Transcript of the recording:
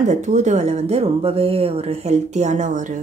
அந்த தூதுவளை வந்து ரொம்பவே ஒரு ஹெல்த்தியான ஒரு